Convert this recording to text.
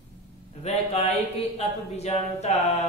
व कायिक अपबीजाणुता।